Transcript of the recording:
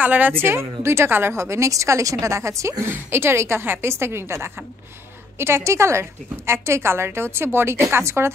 Colour আছে, দুইটা colour হবে। নেক্সট কালেকশনটা দেখাচ্ছি। এটার এই হ্যাঁ, পেস্তা গ্রিনটা দেখান। এটা একটাই কালার, একটাই কালার। এটা হচ্ছে বডিতে কাজ করা।